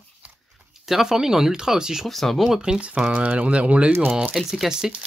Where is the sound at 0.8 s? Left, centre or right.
Centre.